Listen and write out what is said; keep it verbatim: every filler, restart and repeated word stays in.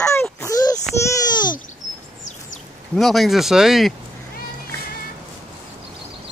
Nothing to see.